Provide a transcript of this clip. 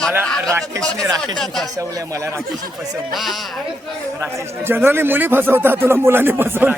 मला राकेशने फसवलंय, मला राकेशने फसवलं, राकेशने. जनरली मुली फसवतात, तुला मुलांनी फसवलं.